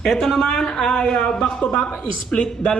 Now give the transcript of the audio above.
Ito naman ay back-to-back split dan.